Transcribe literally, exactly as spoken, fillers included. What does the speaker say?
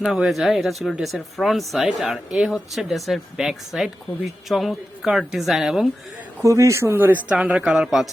না হয়ে যায়। এটা ছিল ড্রেসের ফ্রন্ট সাইড, আর এ হচ্ছে ড্রেসের ব্যাক সাইড। খুবই চমৎকার ডিজাইন এবং খুবই সুন্দর স্ট্যান্ডার্ড কালার পাচ্ছে।